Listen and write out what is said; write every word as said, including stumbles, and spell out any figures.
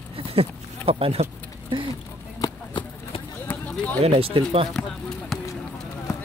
Papanap. Ayun, na-steal pa.